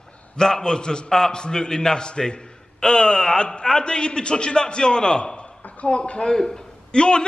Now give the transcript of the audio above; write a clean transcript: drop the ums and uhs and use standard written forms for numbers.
That was just absolutely nasty. How dare you be touching that, Tiana? I can't cope. You're